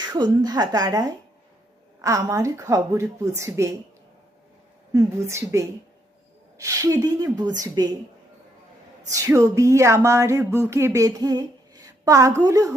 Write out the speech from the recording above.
সন্ধ্যা তারায় আমার খবর পুছবে, বুঝবে, সেদিন বুঝবে। ছবি আমার বুকে বেঁধে পাগল।